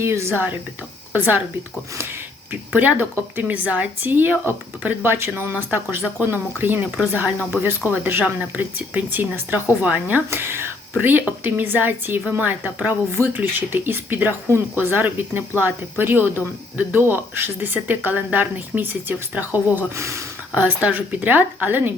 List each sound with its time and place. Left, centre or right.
0.0 s speech: right
1.1 s speech: right
2.5 s speech: right
6.2 s speech: right
10.2 s speech: right
20.0 s speech: right
20.6 s speech: right